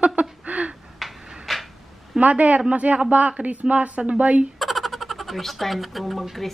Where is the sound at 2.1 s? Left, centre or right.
Right.